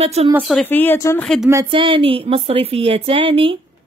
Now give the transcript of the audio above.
مصرفية، خدمتان مصرفيتان.